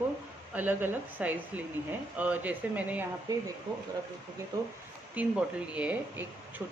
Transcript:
अलग अलग साइज़ लेनी है। जैसे मैंने यहाँ पे देखो, अगर आप देखोगे तो 3 बॉटल लिए है, एक छोटी।